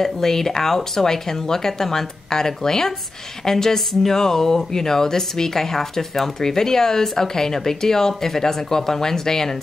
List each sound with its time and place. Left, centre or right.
0.0 s speech: centre